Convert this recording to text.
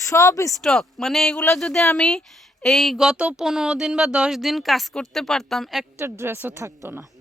সব স্টক, মানে এগুলো যদি আমি এই গত 15 দিন বা 10 দিন কাজ করতে পারতাম, একটা ড্রেসও থাকতো না।